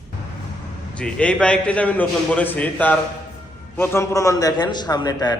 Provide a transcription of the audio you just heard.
জি, এই বাইকটি যে আমি নতুন বলেছি তার প্রথম প্রমাণ দেখেন সামনে টায়ার।